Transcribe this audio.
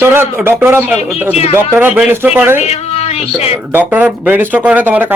ডক্টররা brain stroke করে, ডক্টররা brain stroke করে তোমার।